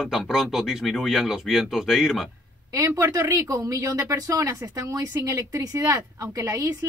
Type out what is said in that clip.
Tan pronto disminuyan los vientos de Irma. En Puerto Rico, 1 millón de personas están hoy sin electricidad, aunque la isla